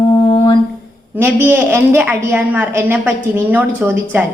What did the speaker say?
നബിയെ, എന്റെ അടിയാന്മാർ എന്നെപ്പറ്റി നിന്നോട് ചോദിച്ചാൽ.